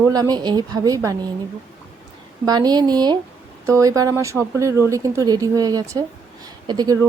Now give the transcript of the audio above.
Role আমি এইভাবেই বানিয়ে নিব। বানিয়ে নিয়ে তো এবার আমার সবগুলি রোলই কিন্তু রেডি হয়ে গেছে। এদিকে।